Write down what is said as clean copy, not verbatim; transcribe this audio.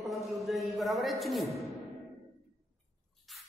की ऊर्जा E बराबर h nu।